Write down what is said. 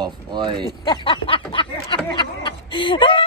Off. Like.